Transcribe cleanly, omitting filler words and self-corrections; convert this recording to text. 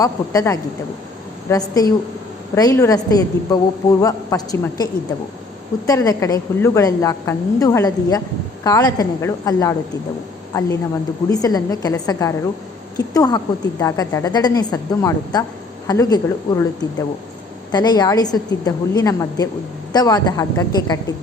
ಪುಟ್ಟದಾಗಿದ್ದವು. ರೈಲು ರಸ್ತೆಯ ದಿಬ್ಬವು ಪೂರ್ವ ಪಶ್ಚಿಮಕ್ಕೆ ಇದ್ದವು. ಉತ್ತರದ ಕಡೆ ಹುಲ್ಲುಗಳೆಲ್ಲ ಕಂದು ಹಳದಿಯ ಕಾಳತೆನೆಗಳು ಅಲ್ಲಾಡುತ್ತಿದ್ದವು. ಅಲ್ಲಿನ ಒಂದು ಗುಡಿಸಲನ್ನು ಕೆಲಸಗಾರರು ಕಿತ್ತು ಹಾಕುತ್ತಿದ್ದಾಗ ದಡದಡನೆ ಸದ್ದು ಮಾಡುತ್ತಾ ಹಲುಗೆಗಳು ಉರುಳುತ್ತಿದ್ದವು. ತಲೆಯಾಡಿಸುತ್ತಿದ್ದ ಹುಲ್ಲಿನ ಮಧ್ಯೆ ಉದ್ದವಾದ ಹಗ್ಗಕ್ಕೆ ಕಟ್ಟಿದ್ದ.